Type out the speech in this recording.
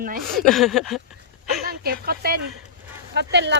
ไหน เขานั่งเก็บเขาเต้น เขาเต้นร